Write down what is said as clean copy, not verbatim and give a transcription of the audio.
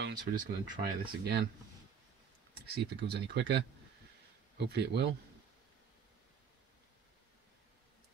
So we're just going to try this again. See if it goes any quicker. Hopefully it will.